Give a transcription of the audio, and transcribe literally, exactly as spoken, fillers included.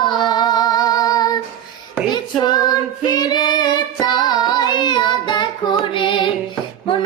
পিছন ফিরে চাইয়া দেখো রে। মন।